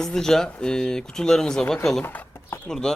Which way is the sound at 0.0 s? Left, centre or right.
Centre.